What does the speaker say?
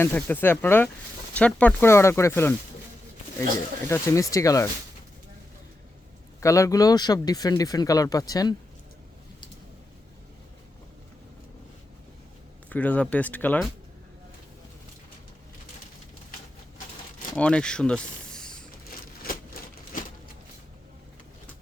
থাকতেছে, আপনারা ছটপট করে অর্ডার করে ফেলুন। এই যে এটা হচ্ছে মিষ্টি কালার, কালারগুলো সব different different colour পাচ্ছেন। ফিরোজা পেস্ট কালার, অনেক সুন্দর।